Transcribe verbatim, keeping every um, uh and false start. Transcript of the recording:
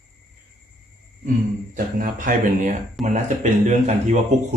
อืม จากหน้าไพ่แบบเนี้ย มันน่าจะเป็นเรื่องการที่ว่าพวกคุณ